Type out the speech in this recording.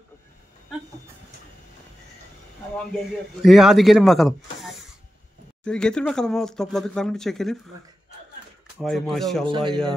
Tamam, geliyoruz. İyi hadi gelin bakalım. Getir bakalım o topladıklarını bir çekelim. Bak. Ay maşallah ya.